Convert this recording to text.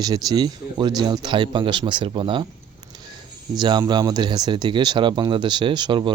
এসেছি অরিজিনাল থাই পাঙ্গাস মাছের পোনা, যা আমরা আমাদের হ্যাচারি থেকে সারা বাংলাদেশে সরবরাহ।